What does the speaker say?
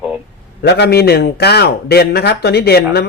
ผม แล้วก็มี19เด่นนะครับ ตัวนี้เด่นนะ